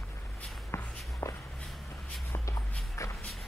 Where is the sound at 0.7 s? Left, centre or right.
Left.